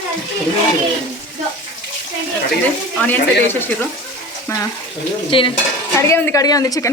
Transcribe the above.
Onions అయితే వేసేసిర్రు. మన కడిగే ఉంది, కడిగే ఉంది చికెన్.